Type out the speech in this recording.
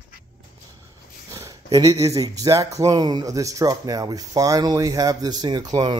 And it is the exact clone of this truck now. We finally have this thing a clone.